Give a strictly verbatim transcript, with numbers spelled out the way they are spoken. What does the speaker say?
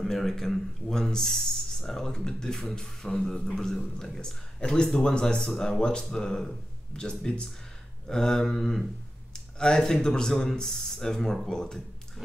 American ones are a little bit different from the, the Brazilians, I guess. At least the ones I, saw, I watched, the just bits. Um, I think the Brazilians have more quality.